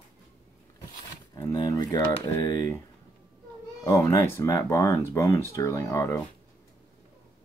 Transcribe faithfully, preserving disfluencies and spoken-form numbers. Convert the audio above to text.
And then we got a, oh, nice, a Matt Barnes Bowman Sterling auto.